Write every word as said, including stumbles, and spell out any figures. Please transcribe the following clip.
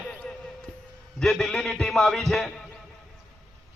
જે દિલ્હીની ટીમ આવી છે.